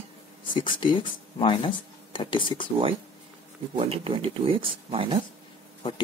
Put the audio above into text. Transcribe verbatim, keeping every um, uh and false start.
sixty x minus thirty six y equal to twenty two x minus forty.